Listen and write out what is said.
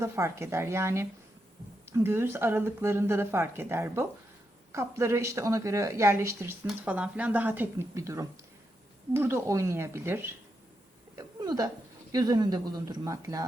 Da fark eder. Yani göğüs aralıklarında da fark eder bu. Kapları işte ona göre yerleştirirsiniz falan filan, daha teknik bir durum. Burada oynayabilir. Bunu da göz önünde bulundurmak lazım.